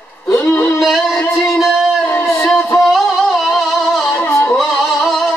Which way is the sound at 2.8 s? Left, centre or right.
Centre.